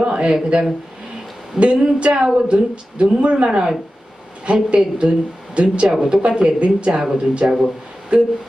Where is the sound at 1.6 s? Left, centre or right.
Right.